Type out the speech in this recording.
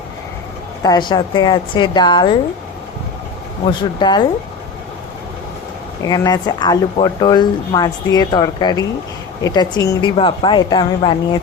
তার সাথে আছে ডাল, মসুর ডাল। এখানে আছে আলু পটল মাছ দিয়ে তরকারি, এটা চিংড়ি ভাপা, এটা আমি বানিয়েছি।